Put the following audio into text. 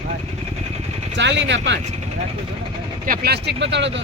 40ના 5. ક્યાં પ્લાસ્ટિક બતાડો તો.